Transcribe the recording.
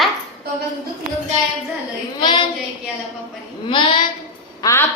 पप्पांचं दुखणंच गायब झालं, इतका एन्जॉय केला पप्पांनी. मग.